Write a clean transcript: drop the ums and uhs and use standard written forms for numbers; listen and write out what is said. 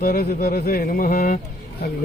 తరసి తరసే నమః.